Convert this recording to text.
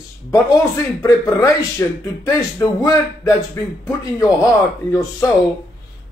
But also in preparation to test the word that's been put in your heart, in your soul.